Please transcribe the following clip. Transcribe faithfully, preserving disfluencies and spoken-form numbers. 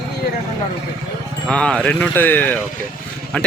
ఆహా, రెండు ఉంటుంది. ఓకే, అంటే.